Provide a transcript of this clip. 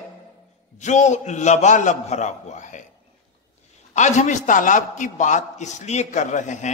जो लबालब भरा हुआ है। आज हम इस तालाब की बात इसलिए कर रहे हैं।